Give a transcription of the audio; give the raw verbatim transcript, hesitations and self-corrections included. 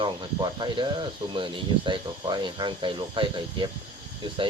น้องให้ปลอดภัยเด้อซุมื้อนี้อยู่ไสก็ขอให้ห่างไกลโรคภัยไข้เจ็บอยู่ไส